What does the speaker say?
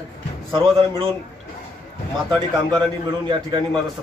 सर्वजण मिळून, माथाडी कामगारांनी मिळून या ठिकाणी माझा.